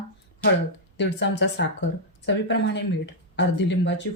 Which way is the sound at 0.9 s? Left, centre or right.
Left.